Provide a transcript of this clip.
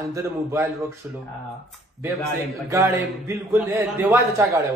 دنه موبایل ورک شلو. بیا پسې ګاډی بالکل دیوال د چا ګاډی.